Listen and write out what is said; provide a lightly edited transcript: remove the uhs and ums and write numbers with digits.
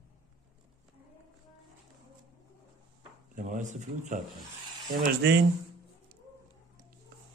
لە ماوەی 0 و 4 pi. ئێمەش دێین.